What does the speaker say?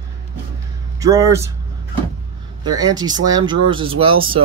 Drawers, they're anti-slam drawers as well, so